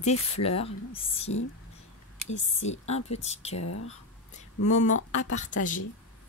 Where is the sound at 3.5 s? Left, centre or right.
Left.